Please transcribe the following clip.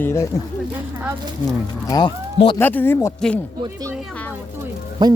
ได้ เอาหมดแล้วทีนี้หมดจริง หมดจริงค่ะ ไม่